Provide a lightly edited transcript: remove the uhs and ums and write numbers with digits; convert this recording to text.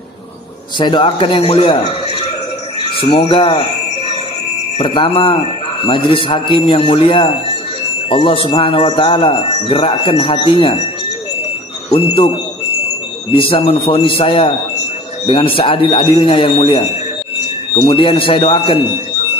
Saya doakan yang mulia, semoga pertama majelis hakim yang mulia, Allah Subhanahu wa taala gerakkan hatinya untuk bisa memvonis saya dengan seadil-adilnya yang mulia. Kemudian saya doakan.